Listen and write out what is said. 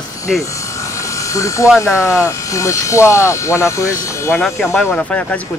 Day. Tulikuwa na tumechukua wanawake ambayo wanafanya kazi kwenye.